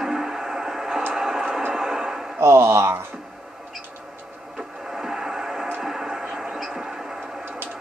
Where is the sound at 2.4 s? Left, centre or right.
Right.